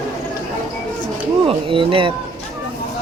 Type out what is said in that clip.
Oh, ang init.